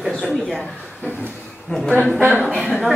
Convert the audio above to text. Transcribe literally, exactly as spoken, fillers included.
Suya. No.